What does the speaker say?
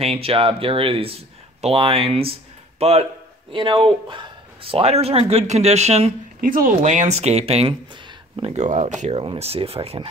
Paint job, get rid of these blinds. But, you know, sliders are in good condition. Needs a little landscaping. I'm gonna go out here. Let me see if I can.